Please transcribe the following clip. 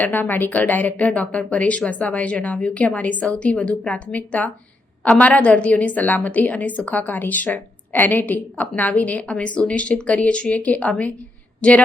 ના medical director doctor Paresh વસાવાએ જણાવ્યું કે અમારી સૌથી વધુ પ્રાથમિકતા અમારા દર્દીઓની સલામતી અને સુખાકારી છે. એનએટી અપનાવીને અમે સુનિશ્ચિત કરીએ છીએ કે અમે જે